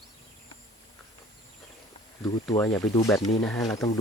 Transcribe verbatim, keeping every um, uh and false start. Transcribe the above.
ดูตัวอย่าไปดูแบบนี้นะฮะ เราต้องดู